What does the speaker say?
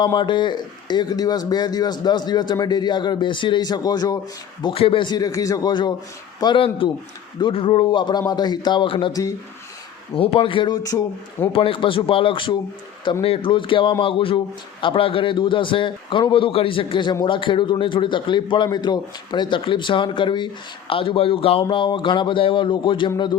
માટે એક દિવસ, 2 દિવસ, 10 દિવસ તમે ડેરી આગળ બેસી રહી શકો છો, ભૂખે બેસી રાખી શકો છો, પરંતુ દૂધ ઢોળવું આપણા માટે હિતાવહ નથી. હું પણ ખેડૂત છું, હું પણ એક પશુપાલક છું. તમને એટલું જ કહેવા માગું છું, આપણા ઘરે દૂધ હશે, ઘણું બધું કરી શકીએ છીએ. મોડા ખેડૂતોને થોડી તકલીફ પડે મિત્રો, પણ એ તકલીફ સહન કરવી. આજુબાજુ ગામડાઓમાં ઘણા બધા એવા લોકો જેમને દૂધ.